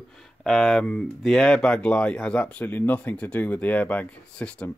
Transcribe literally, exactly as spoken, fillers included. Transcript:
Um, the airbag light has absolutely nothing to do with the airbag system.